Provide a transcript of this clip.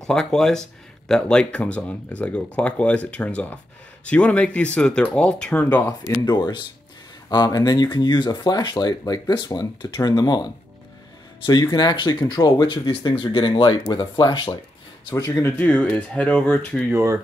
Clockwise, that light comes on. As I go clockwise, it turns off. So you want to make these so that they're all turned off indoors, and then you can use a flashlight like this one to turn them on. So you can actually control which of these things are getting light with a flashlight. So what you're going to do is head over to your